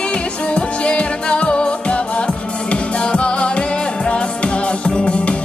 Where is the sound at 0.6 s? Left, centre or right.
Left.